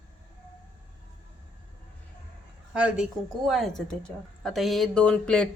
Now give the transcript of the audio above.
हळदी कुंकू व्हायचं त्याच्यावर. आता हे 2 प्लेट.